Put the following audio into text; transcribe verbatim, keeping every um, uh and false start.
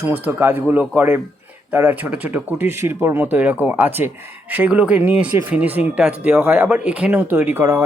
সমস্ত কাজগুলো করে তারা ছোটো ছোটো কুটির শিল্পর মতো এরকম আছে, সেগুলোকে নিয়ে এসে ফিনিশিং টাচ দেওয়া হয়, আবার এখানেও তৈরি করা হয়।